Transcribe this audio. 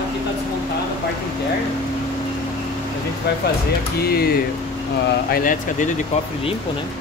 Aqui está desmontada a parte interna. A gente vai fazer aqui a elétrica dele de cofre limpo, né?